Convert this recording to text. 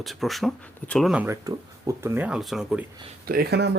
হচ্ছে প্রশ্ন। তো চলুন আমরা একটু উত্তর নিয়ে আলোচনা করি। তো এখানে আমরা